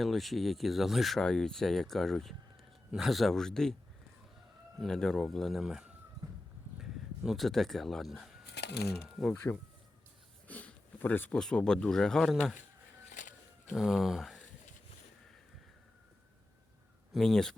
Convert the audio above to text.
Мелочі, які залишаються, як кажуть, назавжди недоробленими. Ну, це таке, ладно. В общем, приспособа дуже гарна. Мені.